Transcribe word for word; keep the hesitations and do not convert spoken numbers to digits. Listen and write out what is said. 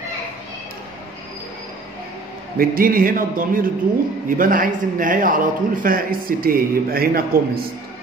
مديني هنا الضمير du، يبقى أنا عايز النهاية على طول فيها S T، يبقى هنا kommst.